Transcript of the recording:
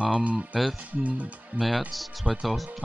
Am 11. März 2000.